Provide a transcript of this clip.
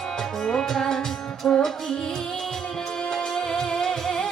ও প্রাণ কোকিল রে।